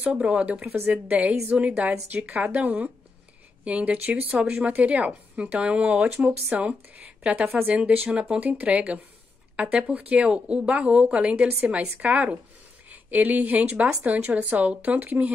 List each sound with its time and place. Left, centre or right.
0.0 s a woman's voice: centre